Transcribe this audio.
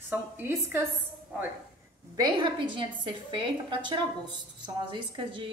São iscas, olha, bem rapidinha de ser feita para tirar gosto. São as iscas de